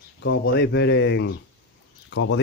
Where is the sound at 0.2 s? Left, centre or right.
Left.